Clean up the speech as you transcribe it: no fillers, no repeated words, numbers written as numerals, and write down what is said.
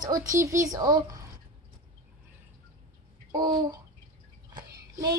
Or TVs or maybe.